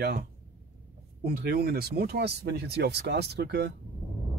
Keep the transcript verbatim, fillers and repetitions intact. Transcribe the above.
Ja, Umdrehungen des Motors. Wenn ich jetzt hier aufs Gas drücke,